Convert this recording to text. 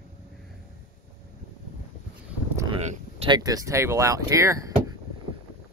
I'm gonna take this table out here.